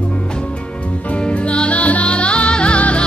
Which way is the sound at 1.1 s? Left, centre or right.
Left.